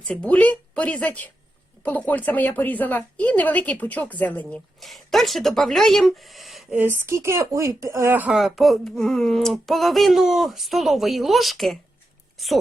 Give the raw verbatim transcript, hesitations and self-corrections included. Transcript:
Цибулі порізати, полукольцями я порізала, і невеликий пучок зелені. Далі додаємо скільки, ой, ага, по, м, половину столової ложки.